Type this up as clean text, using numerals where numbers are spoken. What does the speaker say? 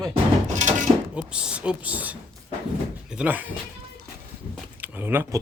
Oops, oops. Ito na. Ano na?